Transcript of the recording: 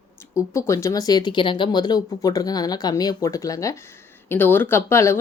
உப்பு கொஞ்சமாக சேர்த்திக்கிறேங்க. முதல்ல உப்பு போட்டிருக்காங்க, அதெல்லாம் கம்மியாக போட்டுக்கலாங்க. இந்த ஒரு கப்பு அளவு.